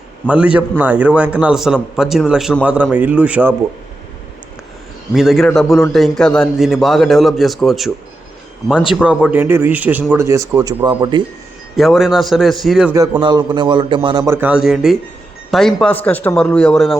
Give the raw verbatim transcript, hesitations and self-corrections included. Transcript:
మళ్ళీ చెప్తున్నా, ఇరవై అంకణాల స్థలం పద్దెనిమిది లక్షలు మాత్రమే, ఇల్లు, షాపు. మీ దగ్గర డబ్బులు ఉంటే ఇంకా దాన్ని దీన్ని బాగా డెవలప్ చేసుకోవచ్చు. మంచి ప్రాపర్టీ అండి, రిజిస్ట్రేషన్ కూడా చేసుకోవచ్చు ప్రాపర్టీ. ఎవరైనా సరే సీరియస్గా కొనాలనుకునే వాళ్ళు ఉంటే మా నెంబర్ కాల్ చేయండి. టైంపాస్ కస్టమర్లు ఎవరైనా.